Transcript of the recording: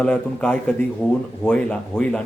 काय कधी होईल.